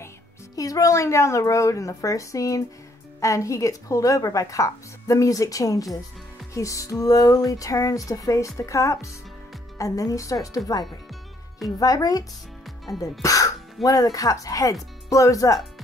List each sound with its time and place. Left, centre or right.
0.6 s speech: left
11.8 s speech: left
12.6 s music: centre
13.2 s speech: left